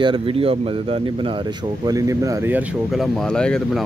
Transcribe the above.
यार वीडियो आप मज़ेदार नहीं बना रहे, शौक वाली नहीं बना रहे। यार शौक वाला माल आएगा तो बना।